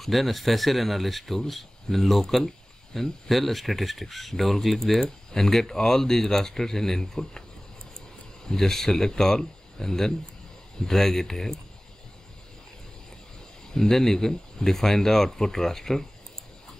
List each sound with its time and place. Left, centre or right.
0.0 s speech: centre
5.0 s speech: centre
8.5 s speech: centre
13.7 s speech: centre